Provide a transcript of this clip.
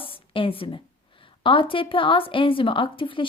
Enzimi. ATPaz enzimi aktifleşir.